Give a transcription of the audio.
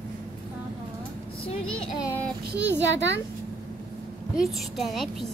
Şimdi pizzadan 3 tane pizza.